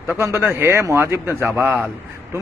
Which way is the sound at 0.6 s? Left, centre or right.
Right.